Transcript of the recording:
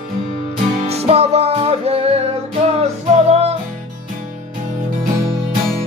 Sława, wielka sława.